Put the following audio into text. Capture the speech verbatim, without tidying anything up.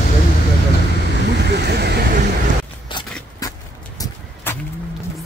Moet.